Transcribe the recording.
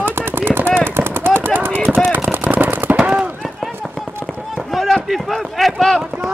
Unter Defense! Unter Defense! Nur noch die 5, ey, Bob!